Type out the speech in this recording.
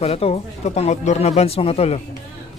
Pala to, oh. Ito pang outdoor na Vans mga tol, oh.